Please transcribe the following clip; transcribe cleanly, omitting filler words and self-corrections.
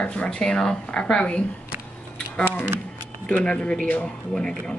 To my channel. I probably do another video when I get on.